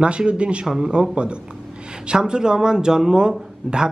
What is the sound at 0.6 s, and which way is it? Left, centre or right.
Speech, centre.